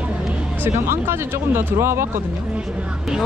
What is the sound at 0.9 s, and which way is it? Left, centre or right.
Speech, right.